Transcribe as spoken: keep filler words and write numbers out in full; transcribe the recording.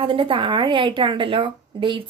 അതിന്റെ താഴെയായിട്ടാണല്ലോ ഡേറ്റ്സ്.